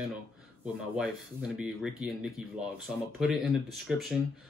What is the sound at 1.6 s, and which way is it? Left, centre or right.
Speech, centre.